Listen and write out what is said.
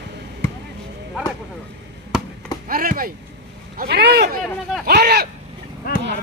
मार रे भाई। मार।